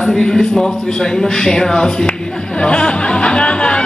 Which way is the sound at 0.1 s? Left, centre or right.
Centre.